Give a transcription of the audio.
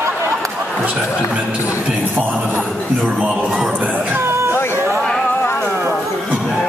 Of course, I have to admit to being fond of the newer model Corvette. Oh, yeah.